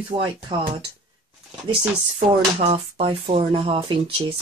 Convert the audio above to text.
White card. This is 4.5 by 4.5 inches.